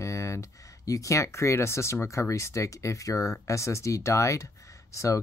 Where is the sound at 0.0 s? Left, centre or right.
Left.